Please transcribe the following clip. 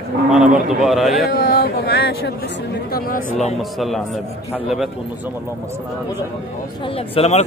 معنا برضو بقرة اهي. أيوه يابا، معايا شاب سلمتان أصلا. اللهم صل على النبي. حلبات والنظام، اللهم صل على النبي. السلام عليكم.